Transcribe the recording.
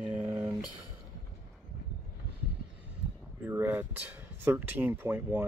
And we're at 13.1.